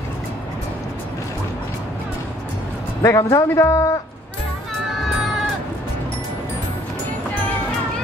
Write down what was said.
네, 감사합니다.